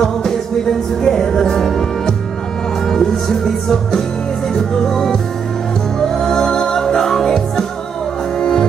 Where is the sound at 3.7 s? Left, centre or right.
Centre.